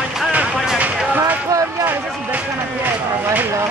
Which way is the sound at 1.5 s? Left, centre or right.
Right.